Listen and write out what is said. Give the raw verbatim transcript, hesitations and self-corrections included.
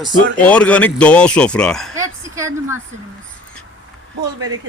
Bu organik doğal sofra. Hepsi kendi mahsulümüz. Bol bereket.